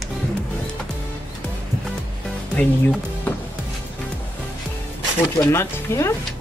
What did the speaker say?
Then you put your nut here.